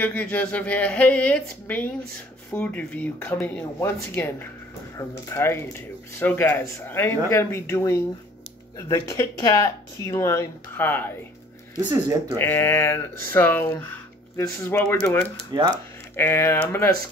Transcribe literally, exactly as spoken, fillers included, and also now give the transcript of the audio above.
Joseph here. Hey, it's Maine's Food Review coming in once again from the Pie YouTube. So, guys, I am Yeah. going to be doing the Kit Kat Key Lime Pie. This is interesting. And so, this is what we're doing. Yeah. And I'm going to